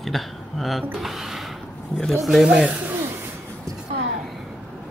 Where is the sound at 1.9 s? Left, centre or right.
Centre.